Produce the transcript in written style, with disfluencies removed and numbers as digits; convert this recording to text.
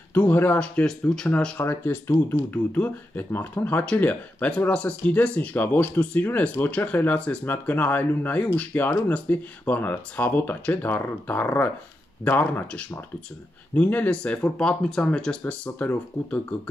Դու հրաշք ես, դու չնաշխարհակ ես, դու, դու, դու, դու, այդ մարդուն հաճելի է, բայց որ ասես գիտես ինչ կա, ոչ դու սիրուն ես, ոչ էլ խելացի ես, մի հատ գնա հայլուն նայի, ուշքի արու նստի, բան արա, ցավոտ է, չէ, դառն է ճշմարտությունը։ Նույնն էլ էս է, երբ որ պատմության մեջ այսպես ստերով կուտը։